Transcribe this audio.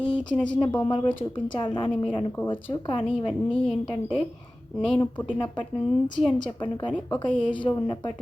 ఈ చిన్న చిన్న బొమ్మలు కూడా చూపించాలనా అని మీరు అనుకోవచ్చు, కానీ ఇవన్నీ ఏంటంటే నేను పుట్టినప్పటి నుంచి అని చెప్పను, కానీ ఒక ఏజ్లో ఉన్నప్పటి.